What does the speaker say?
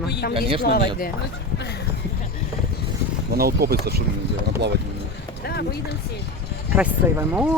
Там є плавати Конечно, нет. де. Вона утопиться, що мені, вона плавати не вміє. Да, поїдемо всі. Красиве море.